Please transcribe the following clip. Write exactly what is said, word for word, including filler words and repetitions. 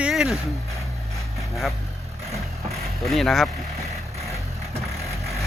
น นะครับ ตัวนี้นะครับ